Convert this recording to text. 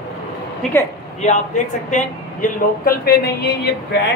ठीक है, ये आप देख सकते हैं, ये लोकल पे नहीं है, ये ब्रांड।